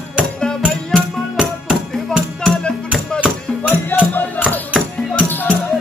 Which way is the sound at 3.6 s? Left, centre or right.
Left.